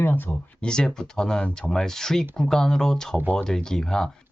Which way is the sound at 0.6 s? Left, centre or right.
Centre.